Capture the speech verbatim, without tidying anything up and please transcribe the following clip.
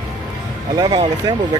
I love how all the symbols are